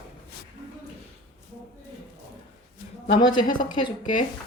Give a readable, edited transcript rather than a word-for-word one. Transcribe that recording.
나머지 해석해 줄게.